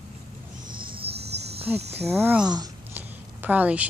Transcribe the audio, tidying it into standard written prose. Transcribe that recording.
Good girl. Probably